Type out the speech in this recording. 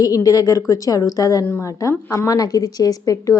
ఇంటి దగ్గరకు వచ్చి అడుగుతుంది అనమాట, అమ్మ నాకు ఇది చేసి పెట్టు.